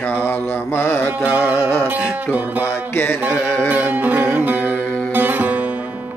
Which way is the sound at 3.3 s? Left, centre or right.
Centre.